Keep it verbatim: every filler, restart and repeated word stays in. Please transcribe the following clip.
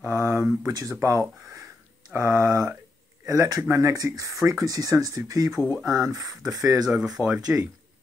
um, which is about uh, electric magnetic frequency sensitive people and f- the fears over five G.